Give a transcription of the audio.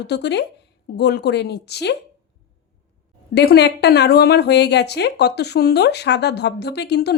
করে গোল করে নিচ্ছি। দেখুন একটা নাড়ু আমার হয়ে গেছে, কত সুন্দর সাদা ধপধপে কিন্তু।